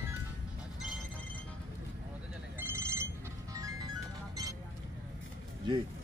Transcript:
जी।